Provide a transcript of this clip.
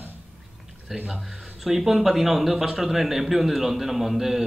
சரிங்களா? ஸோ இப்போ வந்து பார்த்தீங்கன்னா வந்து ஃபஸ்ட் வந்து என்ன, எப்படி வந்து இதில் வந்து நம்ம வந்து